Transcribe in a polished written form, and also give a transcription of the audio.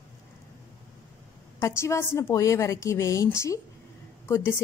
పచ్చివాసన పోయే వరకు వేయించి కొద్దిసేపు.